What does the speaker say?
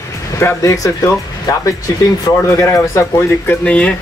पे आप देख सकते हो यहाँ पे चीटिंग फ्रॉड वगैरह का वैसा कोई दिक्कत नहीं है।